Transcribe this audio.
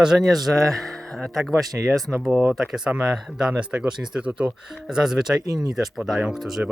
Wrażenie, że tak właśnie jest, no bo takie same dane z tegoż instytutu zazwyczaj inni też podają, którzy